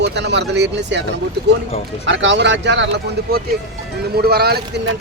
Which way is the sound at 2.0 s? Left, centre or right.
Right.